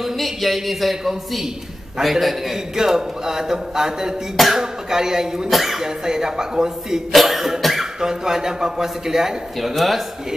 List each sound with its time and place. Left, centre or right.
0.0 s a man's voice: centre
5.5 s speech: centre
5.9 s a man's voice: centre
7.1 s a man's voice: centre
9.6 s speech: centre